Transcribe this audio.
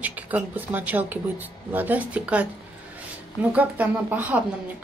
Как бы с мочалки будет вода стекать. Но как-то она похабно, мне